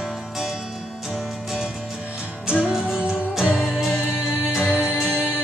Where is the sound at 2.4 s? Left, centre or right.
Centre.